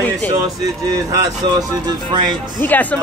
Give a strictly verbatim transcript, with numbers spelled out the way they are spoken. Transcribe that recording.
Sausages, hot sausages, Franks. He got some.